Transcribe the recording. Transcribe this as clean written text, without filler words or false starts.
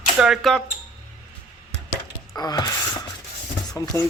딸깍. 아, 선풍.